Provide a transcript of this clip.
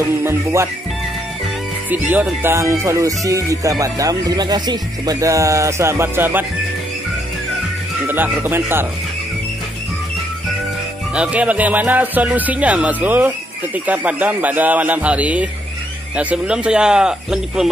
Membuat video tentang solusi jika padam. Terima kasih kepada sahabat-sahabat yang telah berkomentar. Oke, bagaimana solusinya Mas Bro ketika padam pada malam hari? Nah, sebelum saya lanjut.